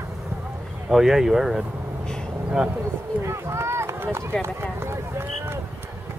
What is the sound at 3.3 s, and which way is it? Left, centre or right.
Run, right.